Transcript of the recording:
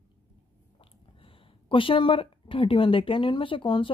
question number 31 देखते हैं, निम्न में से कौन सा